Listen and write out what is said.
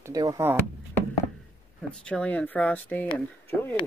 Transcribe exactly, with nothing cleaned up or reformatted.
To do a haul. It's chilly and frosty and Chilly and